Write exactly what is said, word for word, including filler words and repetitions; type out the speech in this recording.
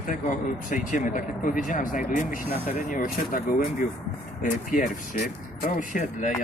Tego przejdziemy. Tak jak powiedziałem, znajdujemy się na terenie osiedla Gołębiów Pierwszy. To osiedle,